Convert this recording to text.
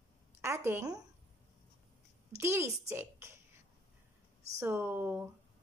Ating DD stick. So,